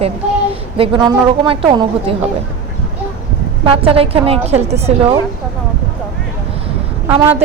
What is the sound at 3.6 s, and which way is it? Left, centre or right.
A woman's voice, right.